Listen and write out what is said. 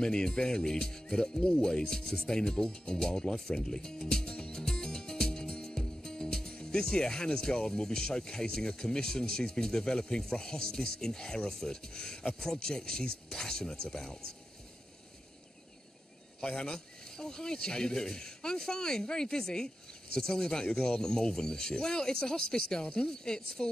Many and varied, but are always sustainable and wildlife friendly. This year, Hannah's Garden will be showcasing a commission she's been developing for a hospice in Hereford, a project she's passionate about. Hi, Hannah. Oh, hi, Jane. How are you doing? I'm fine, very busy. So tell me about your garden at Malvern this year. Well, it's a hospice garden. It's full.